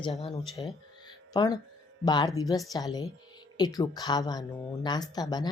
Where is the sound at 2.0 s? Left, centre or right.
Centre.